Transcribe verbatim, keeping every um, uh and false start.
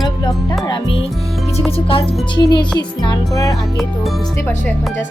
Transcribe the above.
ব্লগটা। আর আমি কিছু কিছু কাজ গুছিয়ে নিয়েছি স্নান করার আগে, তো বুঝতে পারছো এখন জাস্ট।